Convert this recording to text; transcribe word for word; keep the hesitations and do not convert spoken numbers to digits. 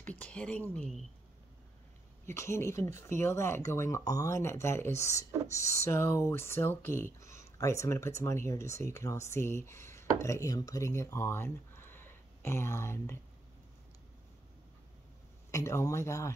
Be kidding me. You can't even feel that going on. That is so silky. All right, so I'm gonna put some on here just so you can all see that I am putting it on. And, and oh my gosh.